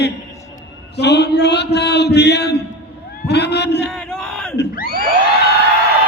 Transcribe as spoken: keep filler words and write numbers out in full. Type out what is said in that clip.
สมรสเท่าเทียม ผ่านแน่นอน